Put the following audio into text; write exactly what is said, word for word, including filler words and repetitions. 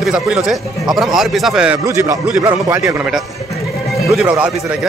Piece of குழி லோச்சு, அப்புறம் ஆறு piece of blue zebra. Blue zebra ரொம்ப குவாலிட்டியாக இருக்கும் நம்மகிட்ட. ப்ளூ ஜீப்ரா ஒரு ஆறு பீஸ் வைக்கிறேன்.